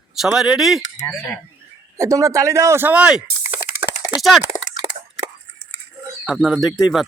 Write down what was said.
সবাই রেডি? তোমরা তালি দাও সবাই, স্টার্ট। আপনারা দেখতেই পাচ্ছেন।